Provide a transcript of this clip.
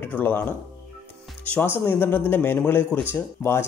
ട്ടുള്ളതാണ്. ശ്വാസ നിയന്ത്രണത്തിന്റെ മേന്മകളെക്കുറിച്ച്.